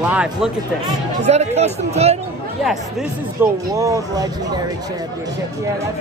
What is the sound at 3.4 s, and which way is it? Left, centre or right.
Speech, centre.